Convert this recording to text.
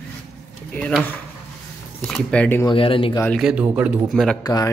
ये ना इसकी पैडिंग वगैरह निकाल के धोकर धूप में रखा है।